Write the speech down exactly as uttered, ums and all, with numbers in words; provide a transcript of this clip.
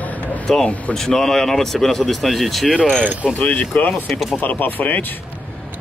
Então, continuando aí a norma de segurança do stand de tiro, é controle de cano, sempre apontado para frente.